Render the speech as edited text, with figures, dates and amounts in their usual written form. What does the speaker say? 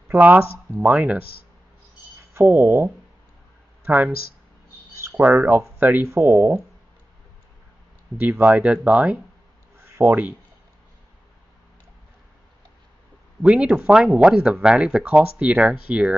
Plus minus 4 times square root of 34 divided by 40. We need to find what is the value of the cos theta here.